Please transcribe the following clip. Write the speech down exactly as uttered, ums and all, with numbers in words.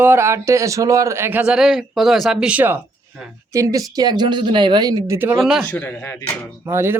আর আটে ষোলো আর এক হাজারে কত হয়? ছাব্বিশশো। হ্যাঁ। তিন পিস কি একজনের যদি নাই ভাই, দিতে পারবেন না? পঁচিশশো টাকা, হ্যাঁ, দিতে পারবো। হ্যাঁ, দিতে।